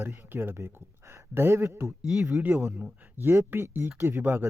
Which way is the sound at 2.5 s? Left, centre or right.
Right.